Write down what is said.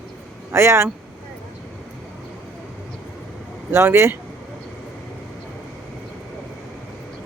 เอายัง ลองดิ